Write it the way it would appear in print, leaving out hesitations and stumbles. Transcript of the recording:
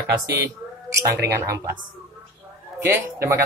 Kasih Tangkringan Amplas. Oke, terima kasih.